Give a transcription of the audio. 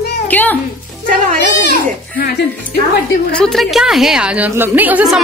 क्यों? चलो आ जाओ जल्दी से। हाँ जल्दी। सूत्र क्या है आज, मतलब नहीं उसे।